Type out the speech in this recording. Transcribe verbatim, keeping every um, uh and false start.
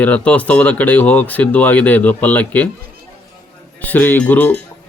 ರಥೋತ್ಸವದ ಕಡೆಗೆ ಹೋಗಕ್ಕೆ ಸಿದ್ಧವಾಗಿದೆ ಇದು ಪಲ್ಲಕ್ಕಿ. ಶ್ರೀ ಗುರು.